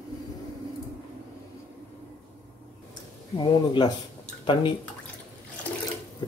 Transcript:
3 class தண்ணி.